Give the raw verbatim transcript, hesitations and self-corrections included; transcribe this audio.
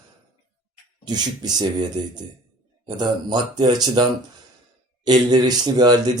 düşük bir seviyedeydi. Ya da maddi açıdan elverişli bir halde.